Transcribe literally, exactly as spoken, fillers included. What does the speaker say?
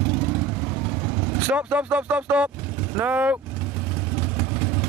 Stop, stop, stop, stop, stop. No.